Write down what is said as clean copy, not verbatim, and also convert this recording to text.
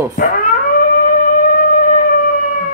Dos.